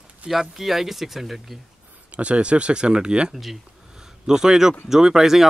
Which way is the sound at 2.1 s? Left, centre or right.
Right.